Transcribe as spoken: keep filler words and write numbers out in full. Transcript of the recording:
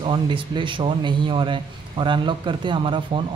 On display show नहीं हो रहा है। और अनलॉक करते हमारा फ़ोन।